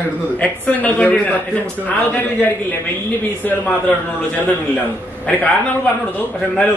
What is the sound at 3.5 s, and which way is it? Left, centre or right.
A man's voice, centre.